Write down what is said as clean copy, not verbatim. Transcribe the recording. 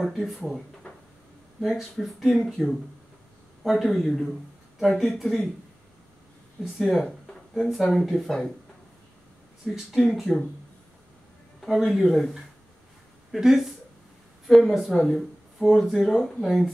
44. Next 15 cube. What will you do? 33. It's here. Then 75. 16 cube. How will you write? It is famous value 4096.